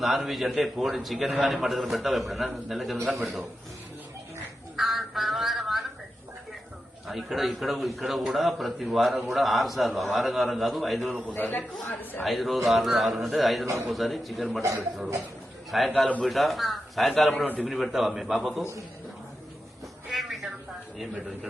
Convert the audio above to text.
Non veg అంటే కోడి, chicken కానీ మటన్ పెడతావు ఎప్పుడైనా? నెలకి ఎన్నిసార్లు పెడతావు? ఇక్కడ కూడా ప్రతి వారం కూడా 6 సార్లు, వారం వారం కాదు, 5 రోజులకు ఒకసారి, 5 రోజులు 6 6 అంటే 5 రోజులకు ఒకసారి చికెన్ మటన్ పెడుతున్నారు. సాయంకాలం పూట టిఫిన్ పెడతావా మీ పాపకు? ఏం పెట్టావు ఇక్కడ?